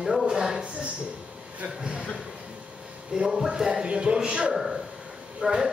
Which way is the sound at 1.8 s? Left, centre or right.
Centre.